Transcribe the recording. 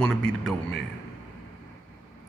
Want to be the dope man.